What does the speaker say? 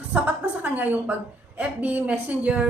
Sapat na sa kanya yung pag FB, Messenger,